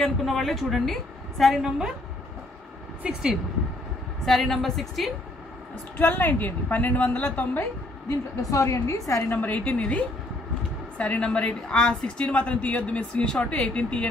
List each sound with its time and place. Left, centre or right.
0.0 s speech: centre
3.0 s speech: centre
4.3 s speech: centre
5.9 s a woman's voice: left
8.4 s a woman's voice: left
9.4 s a woman's voice: left